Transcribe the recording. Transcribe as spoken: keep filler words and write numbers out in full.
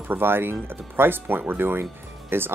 Providing at the price point we're doing is